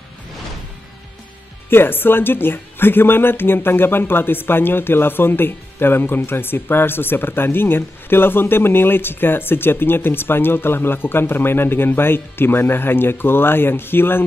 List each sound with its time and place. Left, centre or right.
1.7 s speech: left